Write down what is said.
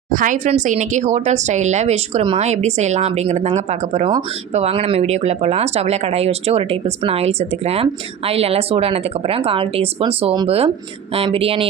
Hi friends, இன்றைக்கி hotel ஸ்டைலில் veg kurma எப்படி செய்யலாம் அப்படிங்கிறதாங்க பார்க்க போகிறோம். இப்போ வாங்க நம்ம வீடியோக்குள்ளே போகலாம். ஸ்டவ்வில் கடாய் வச்சுட்டு ஒரு table spoon oil சேர்த்துக்கிறேன். ஆயில் நல்லா சூடானதுக்கப்புறம் 1/4 டீஸ்பூன் சோம்பு, பிரியாணி.